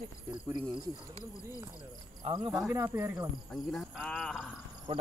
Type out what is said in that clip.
അങ്ങ് പങ്കിനകത്ത് കയറി കളഞ്ഞു. അങ്കിനാ.